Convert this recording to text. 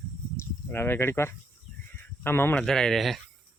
એટલે હવે ઘડીક વાર આમાં હમણાં ધરાઈ રહે.